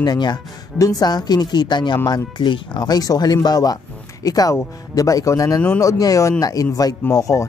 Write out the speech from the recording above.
Na niya dun sa kinikita niya monthly. Okay, so halimbawa, ikaw, 'di ba, ikaw na nanonood ngayon, na-invite mo ko.